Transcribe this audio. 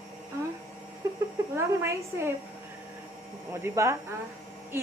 Ah? Wala akong maisip. O, di ba? Ah.